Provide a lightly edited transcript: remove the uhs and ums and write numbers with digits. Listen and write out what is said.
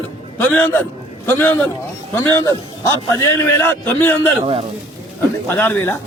900, 900, 900, 15,900, 16,000.